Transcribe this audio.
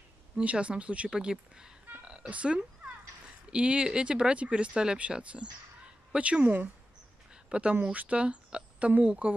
В несчастном случае погиб сын, и эти братья перестали общаться. Почему? Потому что тому, у кого